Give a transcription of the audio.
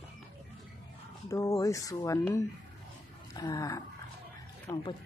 โดยสวน ของประ